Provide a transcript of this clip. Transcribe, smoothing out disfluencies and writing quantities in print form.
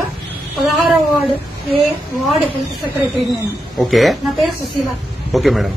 16వ ward ఏ ward health secretary నేను. Okay. నా పేరు సుశీల. Okay madam.